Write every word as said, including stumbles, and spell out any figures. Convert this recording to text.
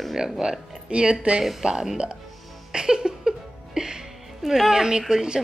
Mio amore, io e te e Panda. Lui è mio amico, diciamo.